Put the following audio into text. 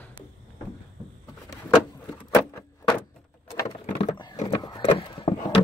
There we are.